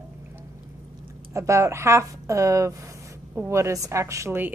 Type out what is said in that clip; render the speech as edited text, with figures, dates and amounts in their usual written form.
About half of what is actually